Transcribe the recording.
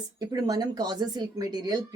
ఇప్పుడు మనం Kajal silk material.